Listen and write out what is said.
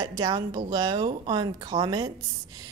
Down below on comments.